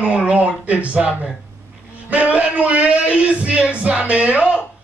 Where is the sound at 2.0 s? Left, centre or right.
Right.